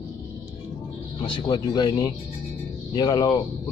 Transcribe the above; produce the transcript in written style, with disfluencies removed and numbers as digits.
Masih kuat juga ini. Dia kalau